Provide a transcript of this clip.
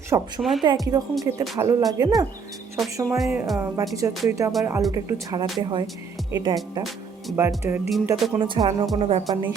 সবসময় তো একই রকম খেতে ভালো লাগে না, সবসময় বাটি চচ্চড়িটা আবার আলুটা একটু ছাড়াতে হয়, এটা একটা। বাট ডিমটা তো কোনো ছাড়ানোর কোনো ব্যাপার নেই।